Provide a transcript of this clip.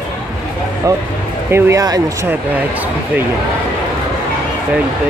Oh, here we are in the Sobaek's Pavilion. Very